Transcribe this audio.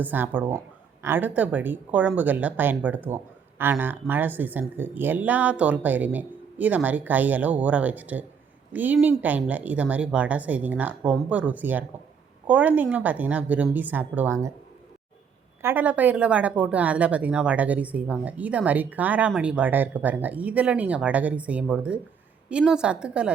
சாப்பிடுவோம். அடுத்தபடி குழம்புகளில் பயன்படுத்துவோம். ஆனால் மழை சீசனுக்கு எல்லா தோல் பயிருமே இதை மாதிரி கையால் ஊற வச்சுட்டு ஈவினிங் டைமில் இதை மாதிரி வடை செய்திங்கன்னா ரொம்ப ருசியாக இருக்கும். குழந்தைங்களும் பார்த்திங்கன்னா விரும்பி சாப்பிடுவாங்க. கடலை பயிரில் வடை போட்டு அதில் பார்த்திங்கன்னா வடகறி செய்வாங்க. இதை மாதிரி காராமணி வடை இருக்குது பாருங்கள். இதில் நீங்கள் வடகறி செய்யும்பொழுது இன்னும் சத்துக்கள்.